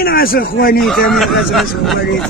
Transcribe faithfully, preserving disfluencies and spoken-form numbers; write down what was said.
غاس اخواني تما غاس اخواني.